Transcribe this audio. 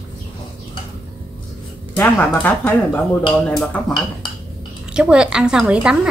Sáng mà bà Cóc thấy mình bảo mua đồ này bà Cóc mở. Chút ăn xong rồi đi tắm.